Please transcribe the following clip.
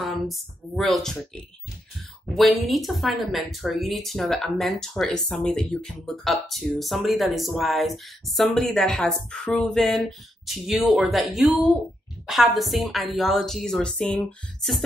Becomes real tricky. When you need to find a mentor, you need to know that a mentor is somebody that you can look up to, somebody that is wise, somebody that has proven to you, or that you have the same ideologies or same system.